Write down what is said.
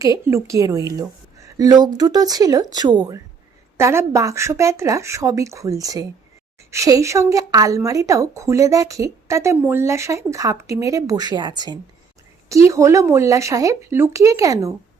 লুকিয়ে রইল। লোক দুটো ছিল চোর। তারা বাক্স প্যাতরা সবই খুলছে। সেই সঙ্গে আলমারিটাও খুলে দেখে তাতে মোল্লা সাহেব ঘাপটি মেরে বসে আছেন। কি হলো মোল্লা সাহেব, লুকিয়ে কেন?